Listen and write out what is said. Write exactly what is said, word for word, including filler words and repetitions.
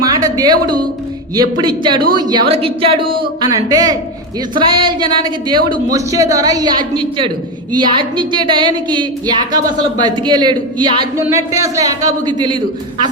మాట దేవుడు ఎప్పుడు ఇచ్చాడు, ఎవరికి ఇచ్చాడు అని అంటే ఇస్రాయేల్ జనానికి దేవుడు మోషే ద్వారా ఈ ఆజ్ఞ ఇచ్చాడు. ఈ ఆజ్ఞ ఇచ్చే టయానికి యాకోబు అసలు బతికే లేడు. ఈ ఆజ్ఞ ఉన్నట్టే అసలు యాకాబుకి తెలీదు.